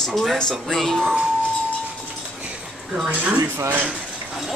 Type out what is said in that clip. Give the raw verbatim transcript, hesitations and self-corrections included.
Some Vaseline. Going up. Free Fire.